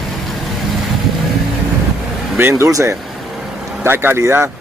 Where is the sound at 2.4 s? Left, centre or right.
Right.